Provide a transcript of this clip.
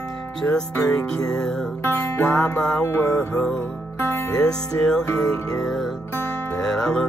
Just thinking why my world is still hating. Then I look.